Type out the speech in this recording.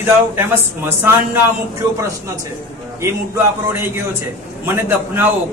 જાઓ તેમાં સ્મશાનના મુખ્ય પ્રશ્ન છે, એ મુદ્દો આપણો રહી ગયો છે. મને દફનાવો.